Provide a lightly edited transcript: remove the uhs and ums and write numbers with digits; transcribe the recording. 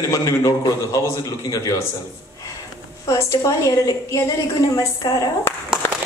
ನಿಮ್ಮನ್ನು ನೀವು ನೋಡ್ಕೊಳ್ಳೋದು, how was it looking at yourself? First of all, ಎಲ್ಲರಿಗೂ ನಮಸ್ಕಾರ.